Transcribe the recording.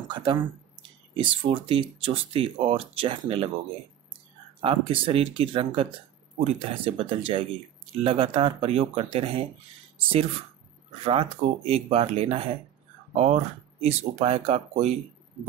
खत्म, स्फूर्ति, चुस्ती और चहकने लगोगे। आपके शरीर की रंगत पूरी तरह से बदल जाएगी। लगातार प्रयोग करते रहें, सिर्फ रात को एक बार लेना है और इस उपाय का कोई।